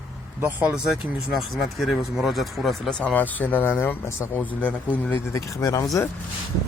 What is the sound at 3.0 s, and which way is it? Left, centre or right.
Speech, centre.